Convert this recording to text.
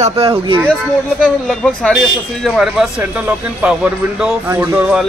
यहाँ पे होगी। इस मॉडल का लगभग सारी एसेसरीज हमारे पास, central locking, power window, 4 door वाले।